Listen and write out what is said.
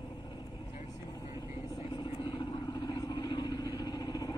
Searching for B6 1.